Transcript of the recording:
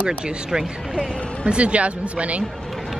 Yogurt juice drink. This is Jasmine's winning.